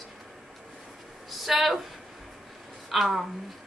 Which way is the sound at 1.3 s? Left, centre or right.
Centre.